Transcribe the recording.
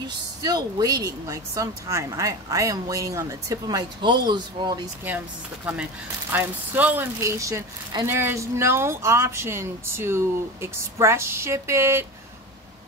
You're still waiting like some time. I am waiting on the tip of my toes for all these canvases to come in. I am so impatient, and there is no option to express ship it.